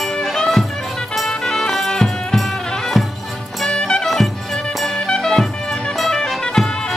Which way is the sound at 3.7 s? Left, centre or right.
Centre.